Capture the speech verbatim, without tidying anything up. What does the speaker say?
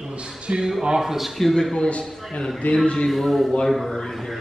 Was two office cubicles and a dingy little library in here.